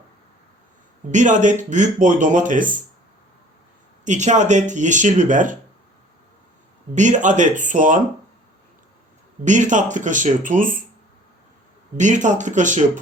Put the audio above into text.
1 adet büyük boy domates, 2 adet yeşil biber, 1 adet soğan, 1 tatlı kaşığı tuz, 1 tatlı kaşığı